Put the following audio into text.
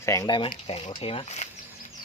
แสงได้ไหมแสงโอเคไหม